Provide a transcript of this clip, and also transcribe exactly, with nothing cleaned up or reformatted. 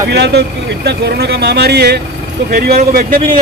फिलहाल तो इतना कोरोना का महामारी है तो फेरी वालों को बैठने भी नहीं।